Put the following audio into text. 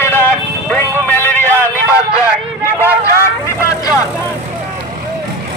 ডাক, dengue malaria নিপাত যাক, নিপাত যাক, নিপাত যাক।